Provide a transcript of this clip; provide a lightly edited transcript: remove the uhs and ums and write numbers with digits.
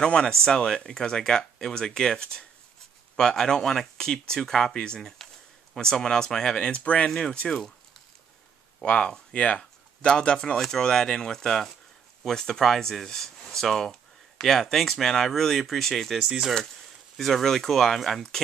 Don't want to sell it because it was a gift, but I don't want to keep two copies and when someone else might have it. And it's brand new too. Wow, yeah. I'll definitely throw that in with the prizes. So yeah, thanks, man. I really appreciate this. These are really cool. I